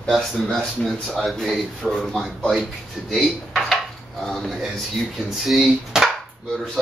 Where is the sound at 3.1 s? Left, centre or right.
Centre.